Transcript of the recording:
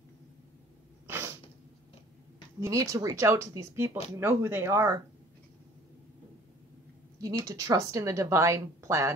You need to reach out to these people. You know who they are. You need to trust in the divine plan.